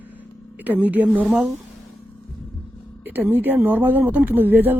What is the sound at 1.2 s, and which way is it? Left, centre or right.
Speech, centre.